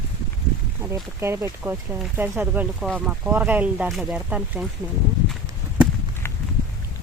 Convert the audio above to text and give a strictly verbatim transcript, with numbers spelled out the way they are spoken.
అది ఎప్పటికైనా పెట్టుకోవచ్చు ఫ్రెండ్స్. అదిగోండి, మా కూరగాయలు దాంట్లో పెడతాను ఫ్రెండ్స్ నేను.